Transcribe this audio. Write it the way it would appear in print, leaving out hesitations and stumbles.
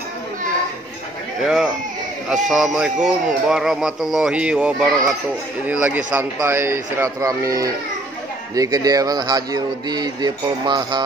Ya, assalamualaikum warahmatullahi wabarakatuh. Ini lagi santai silaturahmi di kediaman Haji Rudi di Permaha.